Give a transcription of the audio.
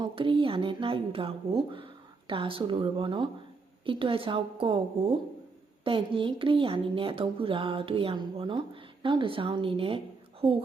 ကရိယာနဲ့နှိုက်ယူတာကိုဒါဆိုလိုတယ်ပေါ့နော်။ဤအတွက်ကြောင့်ကော့ကိုတဲ့ညှင်းကရိယာအနေနဲ့အသုံးပြုတာတွေ့ရမှာပေါ့နော်။နောက်တစ်ကြောင်းအနေနဲ့ဟို။